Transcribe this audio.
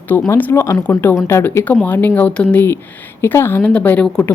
మనసులో అనుకుంటూ ఉంటాడు. ఇక మార్నింగ్ అవుతుంది. ఇక ఆనంద భైరవ కుటుంబం.